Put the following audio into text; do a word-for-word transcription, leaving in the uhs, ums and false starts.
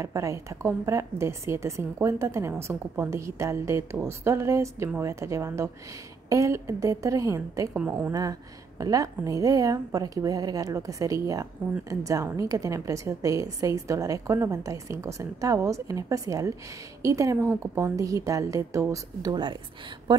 Para esta compra de siete cincuenta tenemos un cupón digital de dos dólares. Yo me voy a estar llevando el detergente como una, ¿verdad? Una idea. Por aquí voy a agregar lo que sería un Downy que tiene precio de seis dólares con noventa y cinco centavos en especial, y tenemos un cupón digital de dos dólares. Por